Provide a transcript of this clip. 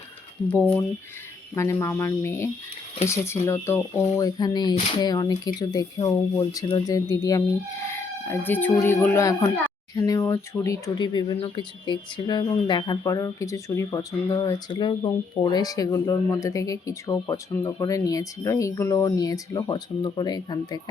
বোন মানে মামার মেয়ে এসেছিল, তো ও এখানে এসে অনেক কিছু দেখে ও বলছিল যে দিদি আমি যে চুড়িগুলো এখন এখানে ও চুড়ি টুড়ি বিভিন্ন কিছু দেখছিল এবং দেখার পরে ওর কিছু চুড়ি পছন্দ হয়েছিল এবং পরে সেগুলোর মধ্যে থেকে কিছু ও পছন্দ করে নিয়েছিল, এইগুলোও নিয়েছিল পছন্দ করে এখান থেকে।